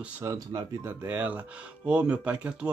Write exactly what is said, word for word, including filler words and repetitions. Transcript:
Santo na vida dela. Oh, meu Pai, que a tua